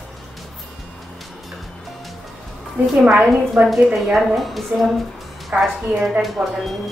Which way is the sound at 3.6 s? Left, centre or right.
Right.